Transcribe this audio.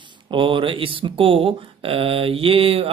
और इसको ये।